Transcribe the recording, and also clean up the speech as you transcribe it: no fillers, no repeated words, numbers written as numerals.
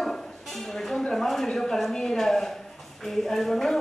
Recontra amable, yo para mí era algo nuevo.